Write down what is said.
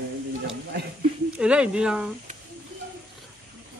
Ila, hindi na.